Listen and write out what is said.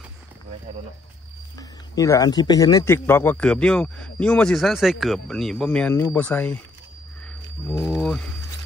ไม่ใช่รถเนาะ นี่แหละอันที่ไปเห็นในติ๊กต็อกว่าเกิบนิ้ว นิ้วมาสิใส่เกิบ อันนี้บ่แม่น นิ้วบ่ใส่ โอ้ย